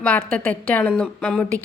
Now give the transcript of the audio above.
വാർത്ത തെറ്റാണെന്നും മമ്മൂട്ടിക്ക്.